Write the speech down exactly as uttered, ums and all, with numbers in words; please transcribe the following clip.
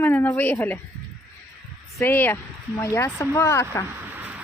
У мене на виголі. Це моя собака.